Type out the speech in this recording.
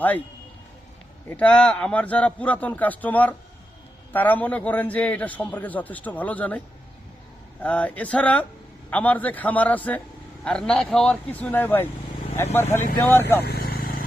ভাই, এটা আমার যারা পুরাতন কাস্টমার তারা মনে করেন যে এটা সম্পর্কে যথেষ্ট ভালো জানে। এছাড়া আমার যে খামার আছে, আর না খাওয়ার কিছু নাই ভাই, একবার খালি দেওয়ার কাম।